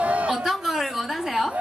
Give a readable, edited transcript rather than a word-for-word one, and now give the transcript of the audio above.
어떤 걸 원하세요?